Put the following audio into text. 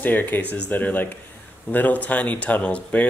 Staircases that are like little tiny tunnels, barely.